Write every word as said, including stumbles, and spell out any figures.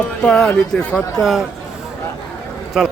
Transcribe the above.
बाप्पा आणि ते स्वतः. चला.